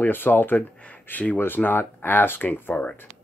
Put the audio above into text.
Assaulted. She was not asking for it.